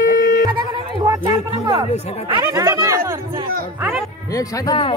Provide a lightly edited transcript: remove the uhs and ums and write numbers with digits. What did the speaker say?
একসাথে।